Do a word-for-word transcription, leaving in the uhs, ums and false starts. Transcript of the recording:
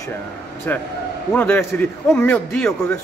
Scena. Cioè, uno deve essere dire, oh mio Dio, cos'è.